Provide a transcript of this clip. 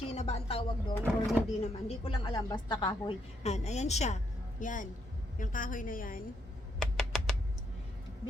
China ba ang tawag doon or hindi naman? Hindi ko lang alam, basta kahoy. Yan, ayan siya. Yan. Yung kahoy na yan.